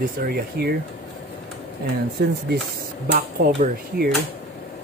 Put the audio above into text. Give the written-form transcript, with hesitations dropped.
This area here. And since this back cover here